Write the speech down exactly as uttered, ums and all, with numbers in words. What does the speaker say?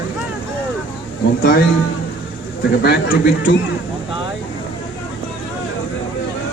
মমতাই থেকে back to Bittu.